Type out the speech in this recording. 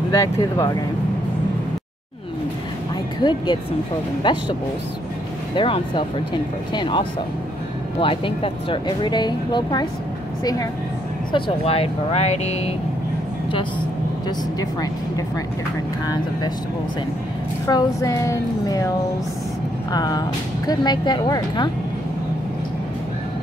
Back to the ball game. I could get some frozen vegetables. They're on sale for 10 for 10 also. Well, I think that's their everyday low price. See here? Such a wide variety. Just different kinds of vegetables and frozen meals. Could make that work, huh?